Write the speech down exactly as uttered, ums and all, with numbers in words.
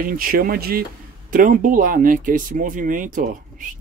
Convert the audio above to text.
A gente chama de trambular, né? Que é esse movimento, ó.